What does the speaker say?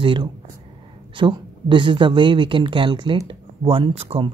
0. So this is the way we can calculate ones complement.